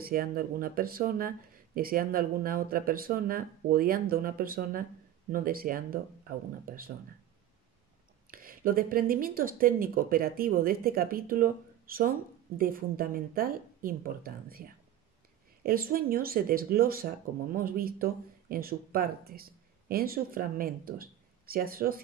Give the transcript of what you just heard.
Deseando a alguna persona, deseando a alguna otra persona, odiando a una persona, no deseando a una persona. Los desprendimientos técnico-operativos de este capítulo son de fundamental importancia. El sueño se desglosa, como hemos visto, en sus partes, en sus fragmentos. Se asocia